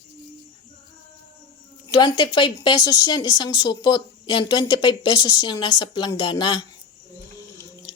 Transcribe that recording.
25 pesos yan, isang supot. Yan, 25 pesos yung nasa planggana.